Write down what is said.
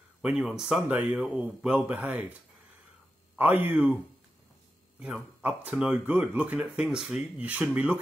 When you're on Sunday, you're all well behaved. Are you, up to no good, looking at things you shouldn't be looking